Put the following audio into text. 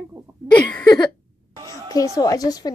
Okay, so I just finished.